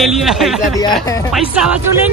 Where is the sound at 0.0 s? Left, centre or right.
Centre.